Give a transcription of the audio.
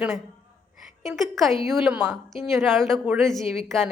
എനിക്ക് കഴിയൂലമ്മ ഇനി ഒരാളുടെ കൂടെ ജീവിക്കാൻ.